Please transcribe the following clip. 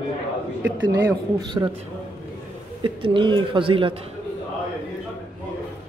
इतने खूबसूरत, इतनी फजीलत।